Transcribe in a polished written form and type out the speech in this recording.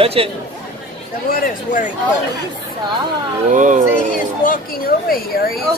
Touch it. The water is very cold. Whoa. See, he's walking over here. He's